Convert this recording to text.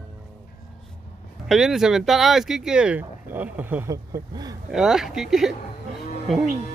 Ahí viene el cemental. Ah, es Quique. Ah, Quique.